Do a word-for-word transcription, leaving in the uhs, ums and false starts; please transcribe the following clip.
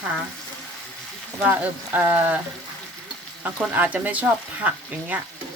คะ ว่าเออเออ บางคนอาจจะไม่ชอบผักอย่างเงี้ย